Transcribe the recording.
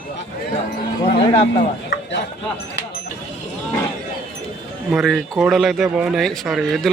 మరి కోడలు అయితే బాగున్నాయి, సారీ ఎద్దులు.